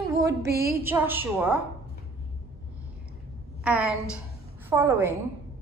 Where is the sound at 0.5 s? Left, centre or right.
Right.